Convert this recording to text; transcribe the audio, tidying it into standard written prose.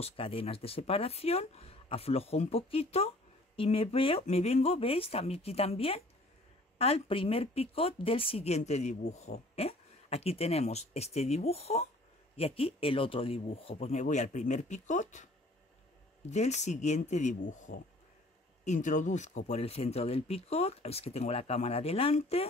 Cadenas de separación, aflojo un poquito y me vengo, veis, aquí también, al primer picot del siguiente dibujo, ¿eh? Aquí tenemos este dibujo y aquí el otro dibujo. Pues me voy al primer picot del siguiente dibujo. Introduzco por el centro del picot, es que tengo la cámara delante.